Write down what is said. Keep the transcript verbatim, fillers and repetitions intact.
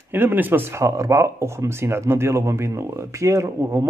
إذا بالنسبة للصفحه أربعة وخمسين عندنا dialogue ما بين بيير وعمر.